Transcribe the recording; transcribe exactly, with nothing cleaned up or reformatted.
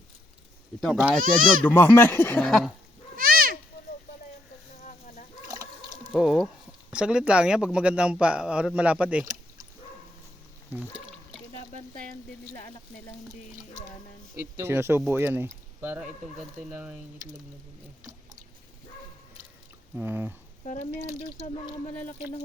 Ito, gaya sa inyo, dumami. Oo. Oo. Saglit lang yan pag magandang pa, ano, malapad eh. Binabantayan din nila anak nila, hindi iniiwanan. Ito, Sinusubo yan eh. Para itong ganito na nangingitlog na din eh. Ah. Karamihan doon sa mga malalaki na.